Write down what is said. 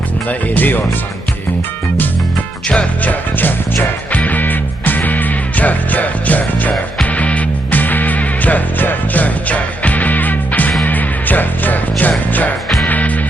Altında eriyor sanki. Çök çök çök çök. Çök çök çök çök. Çök çök çök çök. Çök çök çök çök.